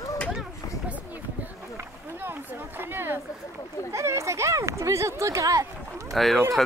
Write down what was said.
Oh non, je vais pas signer. Oh non, c'est l'entraîneur. Salut, ça gagne. Tu veux les autographes? Allez, l'entraîneur.